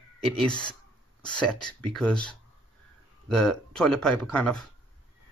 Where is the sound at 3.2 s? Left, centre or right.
Centre.